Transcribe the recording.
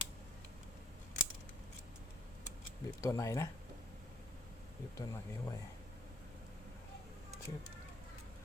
บีบตัวในนะ บีบตัวในเข้าไป ชึบ